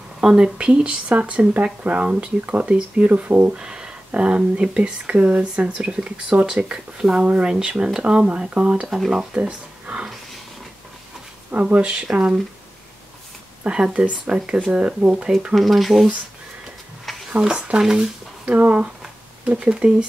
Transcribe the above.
On a peach satin background, you've got these beautiful hibiscus and sort of exotic flower arrangement. Oh my god, I love this. I wish I had this like as a wallpaper on my walls. How stunning. Oh, look at these.